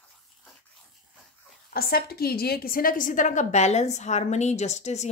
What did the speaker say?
Accept कीजिए किसी ना किसी तरह का balance, harmony, justice.